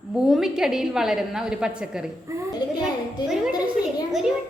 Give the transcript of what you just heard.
ഭൂമിക്കടിയിൽ വളരുന്ന ഒരു പച്ചക്കറി. ഒരു.